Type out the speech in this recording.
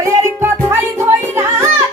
এর কথাই ধইরা।